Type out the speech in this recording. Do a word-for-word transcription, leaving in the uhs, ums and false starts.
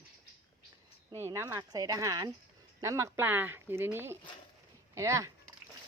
นี่น้ำหมักเศษอาหาร น้ำหมักปลาอยู่ในนี้ เห็นป่ะ